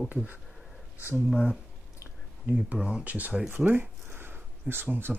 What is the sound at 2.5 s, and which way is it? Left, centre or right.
Speech, centre.